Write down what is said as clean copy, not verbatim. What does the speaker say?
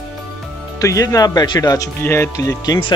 तो ये जनाब बेडशीट आ चुकी है। तो ये किंग।